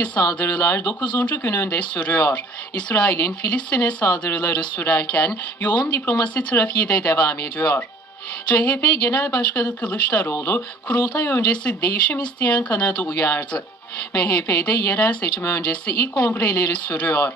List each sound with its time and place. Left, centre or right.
0.4 s speech: left
1.7 s speech: centre
10.3 s speech: left
10.9 s speech: left